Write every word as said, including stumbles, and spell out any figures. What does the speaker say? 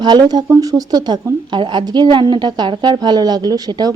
ভালো থাকুন, সুস্থ থাকুন। আর আজকের রান্নাটা কার কার ভালো লাগলো সেটাও।